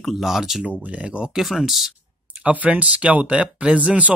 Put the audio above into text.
Large lobe हो जाएगा। Okay friends, अब फ्रेंड्स क्या होता है, प्रेजेंस।